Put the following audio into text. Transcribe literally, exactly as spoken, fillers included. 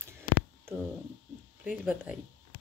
तो प्लीज़ बताइए।